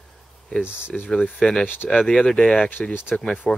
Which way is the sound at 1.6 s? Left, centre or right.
Left.